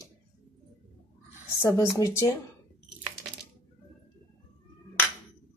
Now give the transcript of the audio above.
सब्ज़ मिर्चें।